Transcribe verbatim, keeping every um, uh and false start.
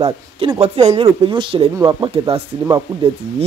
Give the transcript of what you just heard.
Kí ni nǹkan tí ẹ̀yin lérò pé yóò ṣẹlẹ̀ nínú apá kẹta sinimá Kúdẹ̀tì yìí?